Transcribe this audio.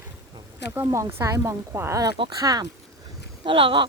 แล้วก็มองซ้ายมองขวาแล้วเราก็ข้าม แล้วเราก็